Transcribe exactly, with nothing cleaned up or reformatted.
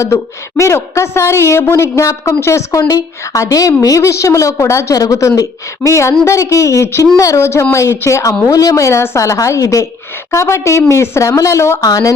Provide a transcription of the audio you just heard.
మీరు ఒక్కసారి యోబుని జ్ఞాపకం చేసుకోండి, అదే మీ విషయంలో కూడా జరుగుతుంది. మీ అందరికీ ఈ చిన్న రోజమ్మ ఇచ్చే అమూల్యమైన సలహా ఇదే. కాబట్టి మీ శ్రమలలో ఆనంద.